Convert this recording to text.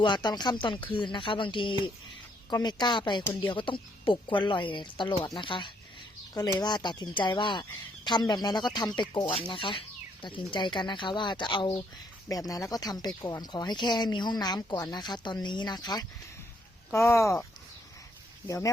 ตอนค่ำตอนคืนนะคะ บางที ก็ไม่กล้าไปคนเดียวก็ต้องปลุกควรหล่อยตลอดนะคะ ก็เลยว่าตัดสินใจว่าทำแบบไหนแล้วก็ทำไปก่อนนะคะ ตัดสินใจกันนะคะ ว่าจะเอาแบบไหนแล้วก็ทำไปก่อน ขอให้แค่ให้มีห้องน้ำก่อนนะคะ ตอนนี้นะคะ ก็ เดี๋ยวแม่